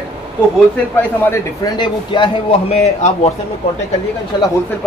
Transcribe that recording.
तो wholesale price हमारे different है, वो क्या है वो हमें आप व्हाट्सएप में कांटेक्ट कर लीजिएगा, इंशाल्लाह होलसेल।